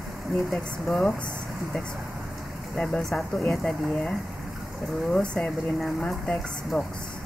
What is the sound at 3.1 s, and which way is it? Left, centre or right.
Speech, centre.